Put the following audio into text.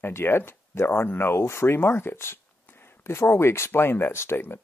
And yet, there are no free markets. Before we explain that statement,